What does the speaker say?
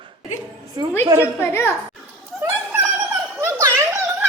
Super.